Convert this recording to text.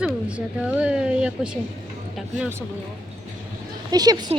Взяти, але якось так, не особливо. І ще б.